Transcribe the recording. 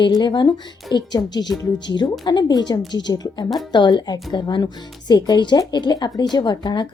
તેલ લેવાનું, 1 ચમચી જેટલું જીરું અને 2 ચમચી જેટલું એમાં તલ એડ કરવાનું. શેકાઈ જાય એટલે આપણે જે વટાણા